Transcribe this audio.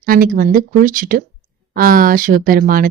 அன்னைக்கு வந்து குளிச்சுட்டு சிவபெருமானுக்கு.